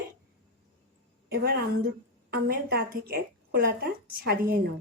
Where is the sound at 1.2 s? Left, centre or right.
Right.